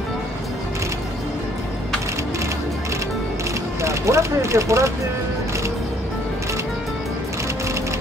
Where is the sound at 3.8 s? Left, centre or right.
Right.